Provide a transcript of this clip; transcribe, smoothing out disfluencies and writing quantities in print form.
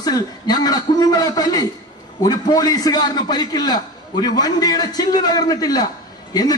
ഞങ്ങളുടെ കുഞ്ഞുങ്ങളെ തല്ലി. ഒരു പോലീസുകാരന് പരിക്കില്ല, ഒരു വണ്ടിയുടെ ചില്ല് തകർന്നിട്ടില്ല. എന്നിട്ട്.